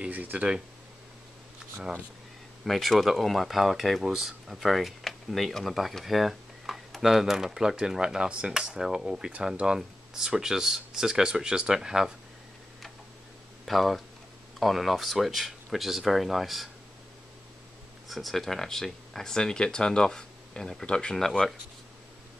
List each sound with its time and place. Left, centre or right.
0.0 s speech: right
2.6 s speech: centre
13.7 s speech: centre
18.0 s speech: centre